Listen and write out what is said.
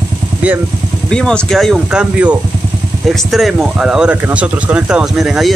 Bien, vimos que hay un cambio extremo a la hora que nosotros conectamos. Miren, ahí